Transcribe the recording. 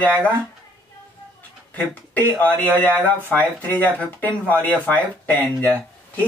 जाएगा 50 और ये हो जाएगा 5 3 जा 15 और ये 5 10 जा, ठीक।